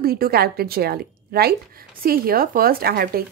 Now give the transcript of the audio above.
B2 calculate చేయాలి, right? See here, first I have